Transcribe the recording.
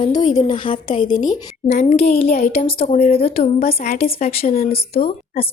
ಬಂದು ಇದನ್ನು ಹಾಕ್ತಾ ಇದ್ದೀನಿ. ನನಗೆ ಇಲ್ಲಿ ಐಟಮ್ಸ್ ತೊಗೊಂಡಿರೋದು ತುಂಬ ಸ್ಯಾಟಿಸ್ಫ್ಯಾಕ್ಷನ್ ಅನ್ನಿಸ್ತು.